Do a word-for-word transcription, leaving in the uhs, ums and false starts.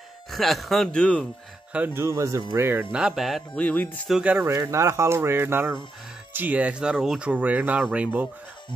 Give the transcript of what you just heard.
Houndoom. Houndoom as a rare. Not bad. We, we still got a rare. Not a holo rare. Not a G X. Not an ultra rare. Not a rainbow.